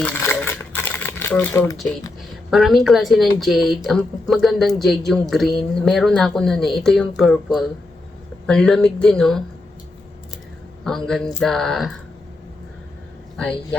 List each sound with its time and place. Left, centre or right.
0.0 s a sound: centre
2.5 s speech: centre
10.8 s speech: centre
13.3 s speech: centre